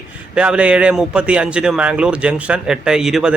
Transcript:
രാവിലെ 7:35 മാംഗ്ലൂർ ജംഗ്ഷൻ, 8:20.